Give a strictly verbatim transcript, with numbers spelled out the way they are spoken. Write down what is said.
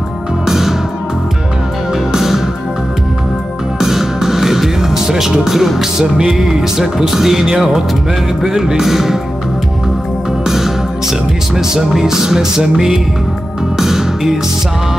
Един срещу друг сами, сред пустиня от мебели. Сами сме, сами сме, сами и сам.